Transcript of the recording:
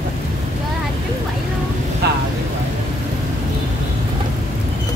Rồi thành trứng quậy luôn. À, như vậy.